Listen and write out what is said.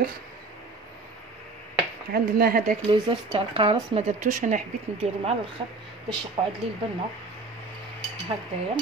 عندنا هذاك le zeste تاع القارص ما درتوش، أنا حبيت نديرو مع الآخر باش يقعد لي البنه هكذايا.